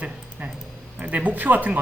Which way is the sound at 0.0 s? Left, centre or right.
Right.